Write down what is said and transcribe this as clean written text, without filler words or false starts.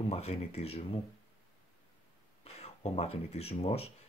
Του μαγνητισμού. Ο μαγνητισμός.